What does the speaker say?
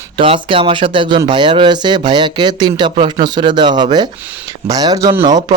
তো আজকে আমার সাথে একজন ভাইয়া রয়েছে, ভাইয়াকে তিনটা প্রশ্ন ছুড়ে দেওয়া হবে। ভাইয়ার জন্য।